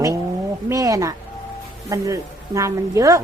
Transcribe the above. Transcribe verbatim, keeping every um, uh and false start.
แม่น่ะ มันงานมันเยอะ